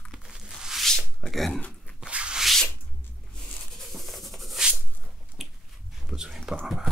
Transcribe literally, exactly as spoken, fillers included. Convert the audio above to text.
Again. Put something part of.